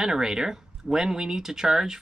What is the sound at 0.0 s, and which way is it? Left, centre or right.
Speech, centre.